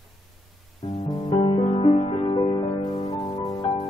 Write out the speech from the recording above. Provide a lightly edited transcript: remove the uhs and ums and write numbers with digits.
(no speech)